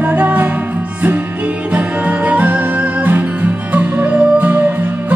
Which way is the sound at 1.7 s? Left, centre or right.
Right.